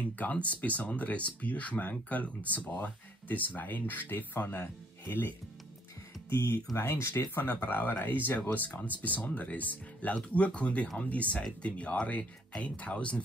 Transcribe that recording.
Ein ganz besonderes Bierschmankerl, und zwar das Weihenstephaner Helle. Die Weihenstephaner Brauerei ist ja was ganz Besonderes. Laut Urkunde haben die seit dem Jahre 1000.